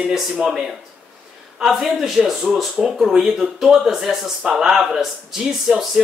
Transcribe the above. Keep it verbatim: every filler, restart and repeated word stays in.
Nesse momento. Havendo Jesus concluído todas essas palavras, disse aos seus